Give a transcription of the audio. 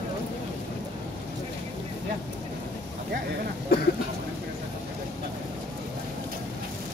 Ya, gimana?